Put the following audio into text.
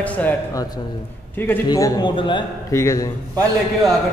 है। अच्छा जी। ठीक है जी, टॉप मॉडल है। ठीक है जी। पहले क्या होया।